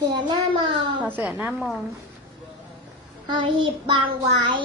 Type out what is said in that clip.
สือหน้ามอง สอเสือหน้ามอง หอหีบบางไว้